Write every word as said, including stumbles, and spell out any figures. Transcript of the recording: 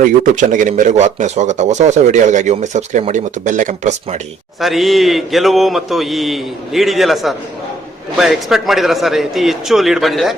YouTube ಚಾನಲ್ಗೆ ನಿಮ್ಮೆಲ್ಲರಿಗೂ ಆತ್ಮೀಯ ಸ್ವಾಗತ. ಹೊಸ ಹೊಸ ವಿಡಿಯೋಗಳಿಗಾಗಿ ಒಮ್ಮೆ ಸಬ್ಸ್ಕ್ರೈಬ್ ಮಾಡಿ ಮತ್ತು bell icon press ಮಾಡಿ. ಸರ್, ಈ ಗೆಲುವು ಮತ್ತು ಈ ಲೀಡ್ ಇದೆಯಲ್ಲ ಸರ್, ತುಂಬಾ ಎಕ್ಸ್ಪೆಕ್ಟ್ ಮಾಡಿದ್ರ ಸರ್? ಅತಿ ಹೆಚ್ಚು ಲೀಡ್ ಬಂದಿದೆ.